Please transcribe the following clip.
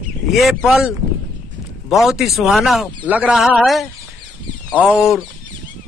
ये पल बहुत ही सुहाना लग रहा है और।